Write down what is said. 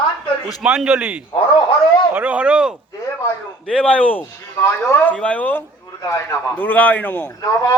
পুষ্পাঞ্জলি হর হর হর হর দেবায় দেবায় শিবায় শিবায় দুর্গায় নমঃ। দুর্গায় নমঃ। নম।